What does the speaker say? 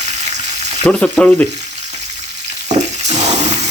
थोडंसं तळू दे.